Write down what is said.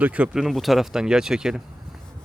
Köprünün bu taraftan gel çekelim.